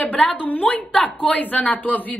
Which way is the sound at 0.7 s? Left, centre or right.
Left.